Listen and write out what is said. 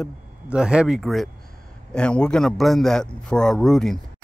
the heavy grit, and we're gonna blend that for our rooting.